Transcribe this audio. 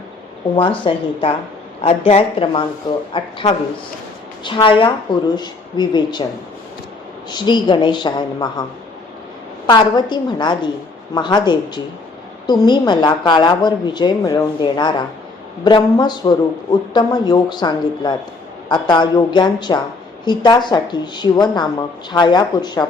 उमासंहिता, अध्याय क्रमांक 28, छाया पुरुष विवेचन. श्री गणेशाय नमः. पार्वती म्हणाली, महादेवजी, तुम्ही मला काळावर विजय मिळवून देणारा ब्रह्मस्वरूप उत्तम योग सांगितलात. आता योग्यांच्या हितासाठी शिवनामक छायापुरुषा.